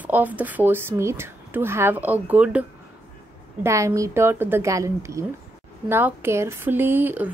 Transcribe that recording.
Of the force meat to have a good diameter to the galantine. Now carefully